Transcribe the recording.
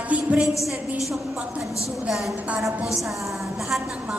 Libreng serbisyong pangkalusugan para po sa lahat ng mga